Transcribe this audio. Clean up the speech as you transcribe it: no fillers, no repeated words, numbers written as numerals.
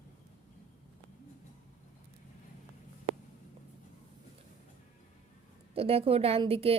তো দেখো ডান দিকে